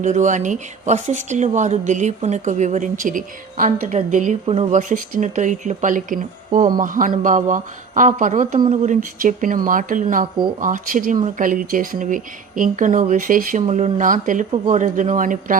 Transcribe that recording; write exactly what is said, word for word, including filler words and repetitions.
అని వశిష్ఠుల వారు దిలీపునకు వివరించిరి. అంతటా దిలీపును వశిష్ఠునితో ఇట్లు పలికెను: ఓ మహానుభావ, ఆ పర్వతమును గురించి చెప్పిన మాటలు నాకు ఆశ్చర్యమును కలిగజేసినవి. ఇంకను విశేషములు నా తెలుపగోరెదను అని.